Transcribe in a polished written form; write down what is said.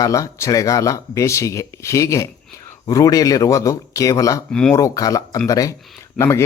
ಚಳಿಗಾಲ, ಬೇಸಿಗೆ ಹೀಗೆ ರೂಢಿಯಲ್ಲಿರುವುದು ಕೇವಲ ಮೂರು ಕಾಲ. ಅಂದರೆ ನಮಗೆ.